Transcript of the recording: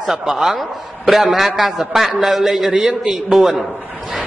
ព្រះអង្គ ព្រះមហាកស្សបៈនៅលេខរៀងទី4។